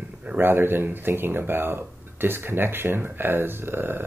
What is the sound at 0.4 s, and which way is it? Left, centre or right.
Speech, right.